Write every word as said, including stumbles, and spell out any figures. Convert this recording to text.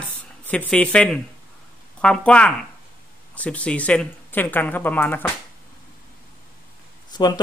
สิบสี่เซน ความกว้าง สิบสี่เซนเช่นกันครับประมาณนะครับ ส่วน